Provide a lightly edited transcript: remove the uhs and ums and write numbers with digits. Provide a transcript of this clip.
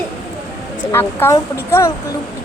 அக்காவும் பிடிக்கும், அங்கிளும் பிடிக்கும்.